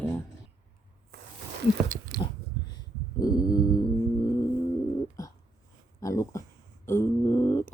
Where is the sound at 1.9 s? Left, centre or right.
Right.